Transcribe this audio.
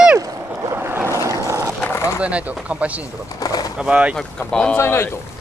万歳ナイト乾杯シーンとか撮ってた。乾杯。乾杯。万歳ナイト。